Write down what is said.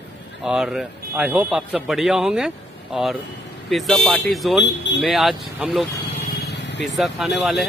और I hope आप सब बढ़िया होंगे। और pizza party zone में आज हम लोग पिज़्ज़ा खाने वाले हैं।